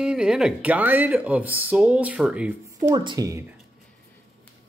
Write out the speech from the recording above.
And a Guide of Souls for a 14.